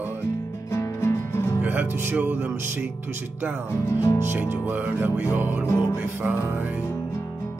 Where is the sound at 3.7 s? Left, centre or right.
Left.